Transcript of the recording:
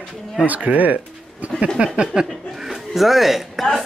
That's great. Is that it?